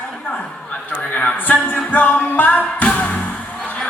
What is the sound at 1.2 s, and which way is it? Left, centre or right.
Music, left.